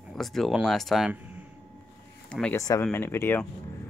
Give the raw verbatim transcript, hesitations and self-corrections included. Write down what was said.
Let's do it one last time. I'll make a seven minute video.